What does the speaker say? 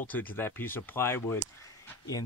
Bolted to that piece of plywood in.